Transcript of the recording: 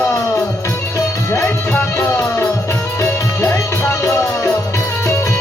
Jay Thakar, Jay Thakar.